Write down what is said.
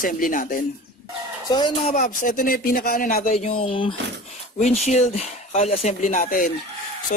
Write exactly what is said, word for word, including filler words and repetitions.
Assembly natin. So ayun mga paps, ito na yung pinaka ano natin, yung windshield cowl assembly natin. So